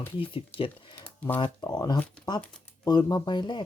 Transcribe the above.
ที่ 17 มาต่อนะครับปั๊บเปิดมาใบแรก